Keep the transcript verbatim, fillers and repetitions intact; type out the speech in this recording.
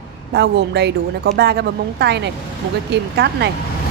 Bao gồm đầy đủ này, có ba cái bấm móng tay này, một cái kìm cắt này.